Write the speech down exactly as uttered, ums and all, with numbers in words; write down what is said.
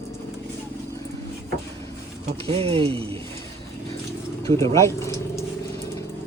Okay, to the right.